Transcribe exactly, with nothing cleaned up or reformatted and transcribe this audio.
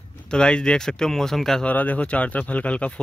तो गाइस देख सकते हो मौसम कैसा हो रहा है, देखो चारों तरफ हल्का हल्का।